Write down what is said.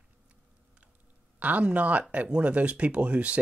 I'm not one of those people who